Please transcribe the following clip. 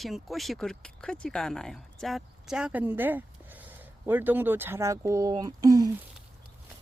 지금 꽃이 그렇게 크지가 않아요. 작은데 월동도 잘하고.